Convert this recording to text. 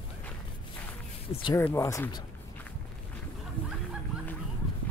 It's cherry blossoms.